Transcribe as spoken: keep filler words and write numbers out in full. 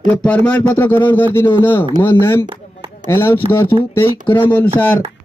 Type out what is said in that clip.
यो प्रमाणपत्र ग्रहण गरिदिनु हुन म नाम एनाउन्स गर्छु, त्यही क्रम अनुसार।